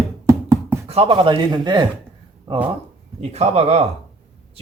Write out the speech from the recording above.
카바가 달려 있는데, 이 카바가.